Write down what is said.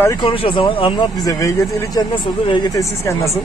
Hadi konuş o zaman, anlat bize. VGT'liyken nasıldı, VGT'sizken nasıl?